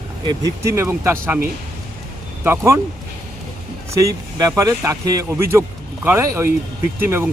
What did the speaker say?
Victim এবং তার স্বামী, তখন সেই ব্যাপারে তাকে অভিযোগ করে ওই ভিকটিম এবং।